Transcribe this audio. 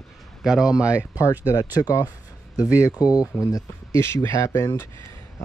Got all my parts that I took off the vehicle when the issue happened.